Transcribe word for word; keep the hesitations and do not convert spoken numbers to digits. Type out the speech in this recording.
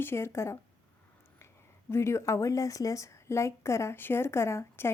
Share करा. Video आवडला असल्यास लाईक करा, शेअर करा. चॅ.